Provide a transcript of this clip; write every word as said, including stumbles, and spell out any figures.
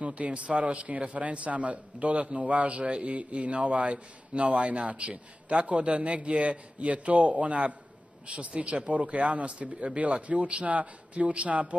Tim stvaralačkim referencama dodatno uvaže i, i na ovaj, na ovaj način. Tako da negdje je to ona, što se tiče poruke javnosti, bila ključna, ključna.